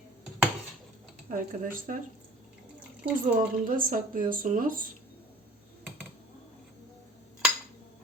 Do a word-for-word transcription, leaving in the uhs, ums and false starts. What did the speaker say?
Arkadaşlar, buzdolabında saklıyorsunuz.